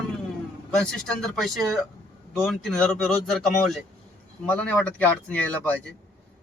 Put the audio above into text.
Consistent जर पैसे 2-3 हजार रुपये रोज जर कमावले, मला नाही वाटत की अडचण यायला पाहिजे.